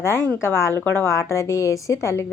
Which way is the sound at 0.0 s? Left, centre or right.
Left.